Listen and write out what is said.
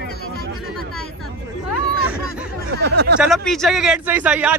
चलो पीछे के गेट से ही सही।